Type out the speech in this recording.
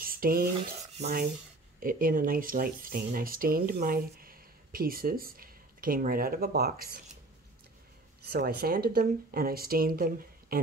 Stained my, in a nice light stain. I stained my pieces. Came right out of a box. So I sanded them and I stained them. And